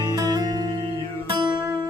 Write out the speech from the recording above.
You.